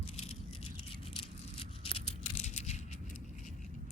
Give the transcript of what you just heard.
(no speech)